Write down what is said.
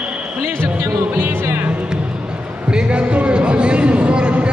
Ближе к нему, ближе. Приготовиться весу 45.